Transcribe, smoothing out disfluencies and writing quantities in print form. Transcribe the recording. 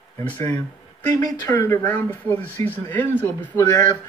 You understand? They may turn it around before the season ends or before they have.